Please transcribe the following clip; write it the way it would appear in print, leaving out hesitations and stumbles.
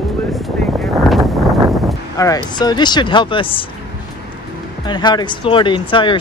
Coolest thing ever. Alright, so this should help us on how to explore the entire